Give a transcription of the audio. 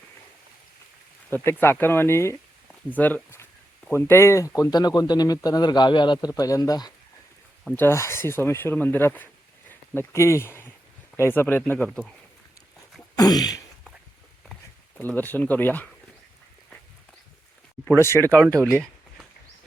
प्रत्येक चाकणवाणी जर कोणत्या ना कोणत्या निमित्तानं जर गावी आला तर पहिल्यांदा आमच्या श्री सोमेश्वर मंदिरात नक्की यायचा प्रयत्न करतो. चला, दर्शन करूया. पुढं शेड काढून ठेवली आहे.